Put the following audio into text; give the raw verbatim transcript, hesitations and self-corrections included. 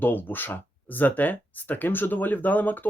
Довбуша. Зате з таким же доволі вдалим актором.